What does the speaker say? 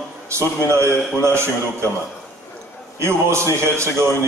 Sudbina je u našim rukama. I u Bosni i Hercegovini.